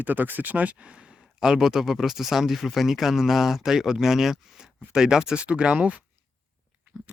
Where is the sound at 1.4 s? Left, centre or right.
Centre.